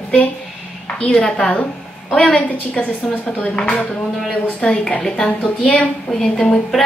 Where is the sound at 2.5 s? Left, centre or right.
Left.